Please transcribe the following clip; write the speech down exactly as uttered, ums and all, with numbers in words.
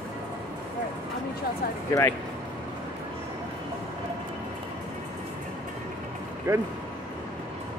All right, I'll meet you outside. Okay, bye. Good?